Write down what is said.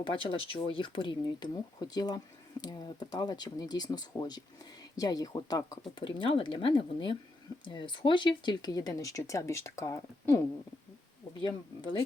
Побачила, що їх порівнюють, тому хотіла, питала, чи вони дійсно схожі. Я їх отак порівняла, для мене вони схожі, тільки єдине, що ця більш така, ну, об'єм великий.